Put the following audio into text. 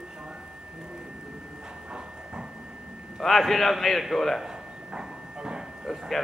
Ah, she doesn't need a cooler. Okay. Just get